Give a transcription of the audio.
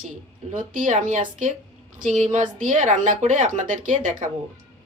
লতি আমি আজকে চিংড়ি মাছ দিয়ে রান্না করে আপনাদেরকে দেখাবো।